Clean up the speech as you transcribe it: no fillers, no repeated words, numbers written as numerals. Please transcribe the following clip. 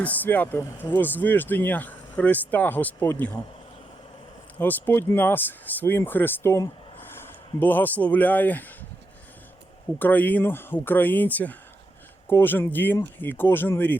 Свято Воздвиження Христа Господнього. Господь нас своїм Христом благословляє Україну, українця, кожен дім і кожен рід.